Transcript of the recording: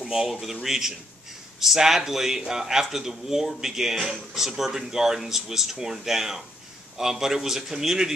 From all over the region. Sadly, after the war began, Suburban Gardens was torn down. But it was a community